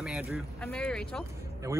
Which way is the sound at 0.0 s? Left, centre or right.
Centre.